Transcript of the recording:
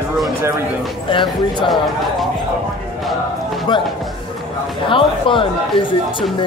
It ruins everything. Every time. But how fun is it to make?